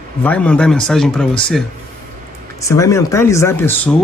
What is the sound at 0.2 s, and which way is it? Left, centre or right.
Speech, centre.